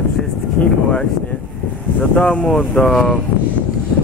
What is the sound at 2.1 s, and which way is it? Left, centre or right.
Speech, centre.